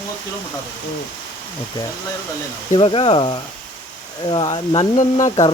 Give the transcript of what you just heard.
30 kilometre ಆಗುತ್ತೆ. Okay. ಎಲ್ಲ ಇರೋದು ಅಲ್ಲೇ ನಾವು. ಇವಾಗ ನನ್ನನ್ನು.